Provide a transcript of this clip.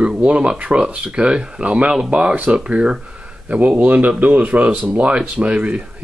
One of my trucks, okay? And I'll mount a box up here, and what we'll end up doing is running some lights maybe,